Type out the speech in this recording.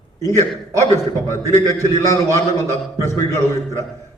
ಹಿಂಗೆ ಆಬ್ವಿಯಸ್ಲಿ ಪಾಪ ದಿನಕ್ಕೆ ಆಕ್ಚುಲಿ ಇಲ್ಲಾಂದ್ರೆ ವಾರದಲ್ಲಿ ಒಂದು 10 ಪ್ರೆಸ್ ಮೀಟ್ಗಳು ಹೋಗಿರ್ತೀರ.